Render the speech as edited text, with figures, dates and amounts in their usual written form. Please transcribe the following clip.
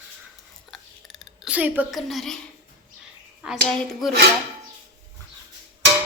स्वयंपाक करणार आहे. आज आहेत गुरुवार.